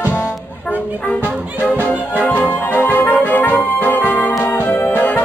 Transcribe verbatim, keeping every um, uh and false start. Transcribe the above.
(no speech)